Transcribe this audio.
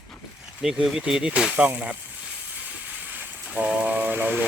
นี่คือวิธีที่ถูกต้องนะครับ พอเราลง